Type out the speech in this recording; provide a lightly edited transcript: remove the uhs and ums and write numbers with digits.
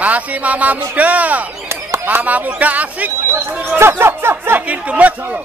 Kasih mama muda. Mama muda asik. Bikin gemes.